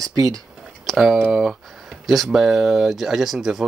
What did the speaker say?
Speed just by adjusting the volume.